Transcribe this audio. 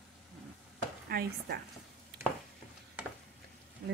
Ahí está.